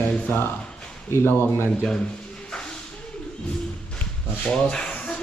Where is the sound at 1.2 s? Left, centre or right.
Left.